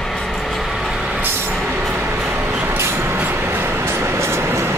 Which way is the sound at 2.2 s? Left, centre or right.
Centre.